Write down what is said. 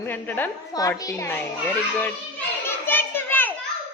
149. Very good. Teacher, 12.